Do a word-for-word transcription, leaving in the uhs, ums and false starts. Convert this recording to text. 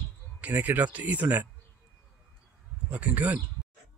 Connected up to Ethernet. Looking good.